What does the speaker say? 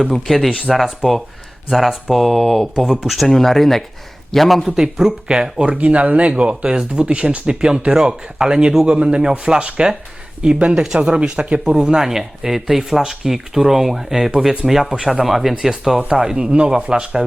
Był kiedyś, zaraz po wypuszczeniu na rynek. Ja mam tutaj próbkę oryginalnego, to jest 2005 rok, ale niedługo będę miał flaszkę i będę chciał zrobić takie porównanie tej flaszki, którą powiedzmy ja posiadam, a więc jest to ta nowa flaszka.